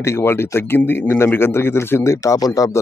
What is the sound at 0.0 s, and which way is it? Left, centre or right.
A man's voice, left.